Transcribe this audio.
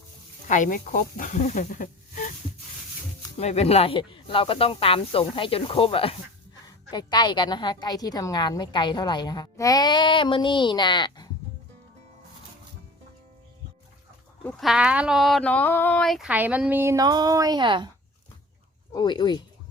ไข่ไม่ครบ ไม่เป็นไร เราก็ต้องตามส่งให้จนครบอะใกล้ๆกันนะคะ ใกล้ที่ทำงานไม่ไกลเท่าไหร่นะคะแท้มื่อนี่นะลูกค้ารอน้อย ไข่มันมีน้อยค่ะ อุ้ยอุ้ย